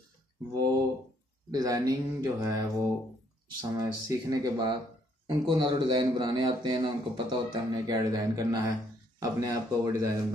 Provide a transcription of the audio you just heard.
वो डिज़ाइनिंग जो है वो समय सीखने के बाद उनको ना तो डिज़ाइन बनाने आते हैं, ना उनको पता होता है हमने क्या डिज़ाइन करना है। अपने आप को वो डिज़ाइनर।